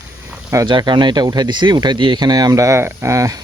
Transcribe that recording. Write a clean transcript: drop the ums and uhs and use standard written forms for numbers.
যার কারণে এটা উঠাই দিছি। উঠাই দিয়ে এখানে আমরা